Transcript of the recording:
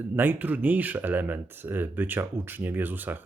Najtrudniejszy element bycia uczniem Jezusa.